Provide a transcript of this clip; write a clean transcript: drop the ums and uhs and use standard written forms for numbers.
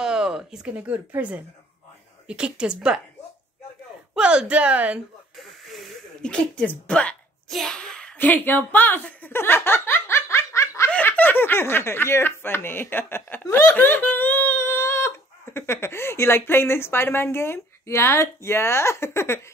Oh, he's gonna go to prison. You kicked his butt. Well done. You kicked his butt. Yeah. Kick a butt. You're funny. You like playing the Spider-Man game? Yes. Yeah?